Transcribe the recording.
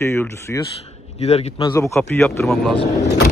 Yolcusuyuz. Gider gitmez de bu kapıyı yaptırmam lazım.